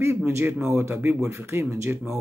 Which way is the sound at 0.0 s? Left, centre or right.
Right.